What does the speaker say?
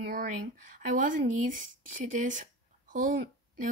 Morning. I wasn't used to this whole.